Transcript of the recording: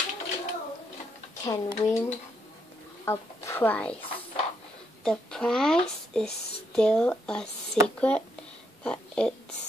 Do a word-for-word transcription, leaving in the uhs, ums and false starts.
can win a prize. The prize is still a secret, but it's